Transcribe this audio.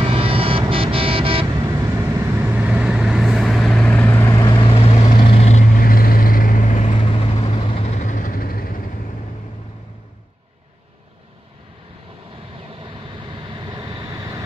(no speech)